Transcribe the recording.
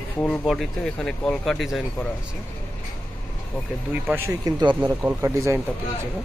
ফুল বডিতে এখানে কলকা ডিজাইন করা আছে। ওকে, দুই পাশেই কিন্তু আপনারা কলকা ডিজাইনটা পেয়ে যাবেন।